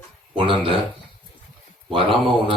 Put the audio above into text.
உணர்ந்தேன். வராமல்.